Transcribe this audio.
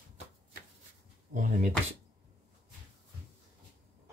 On la met dessus.